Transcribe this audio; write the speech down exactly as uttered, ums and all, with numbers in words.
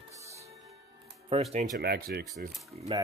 First Ancient Magic,